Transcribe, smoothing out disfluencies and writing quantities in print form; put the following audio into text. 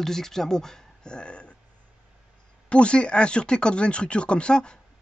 2x plus 1. Bon, poser 1 sur t quand vous avez une structure comme ça,